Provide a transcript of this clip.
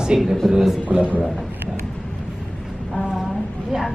Asing daripada buku laporan. Dia.